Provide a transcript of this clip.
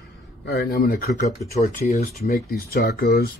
All right, now I'm going to cook up the tortillas to make these tacos.